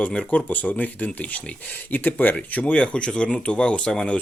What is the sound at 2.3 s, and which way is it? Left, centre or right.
Speech, left.